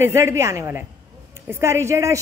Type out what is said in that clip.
Result भी आने वाला है। इसका रिजल्ट आज।